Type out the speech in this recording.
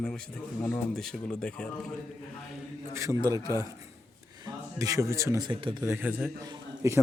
বসে থেকে মনোরম দৃশ্যগুলো দেখে আর কি। খুব সুন্দর একটা দৃশ্য পিছনে সাইডটাতে দেখা যায়। এখান।